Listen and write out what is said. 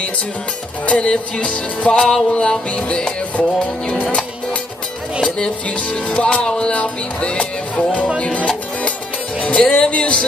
Too. And if you should fall, well, I'll be there for you. And if you should fall, well, I'll be there for you. And if you should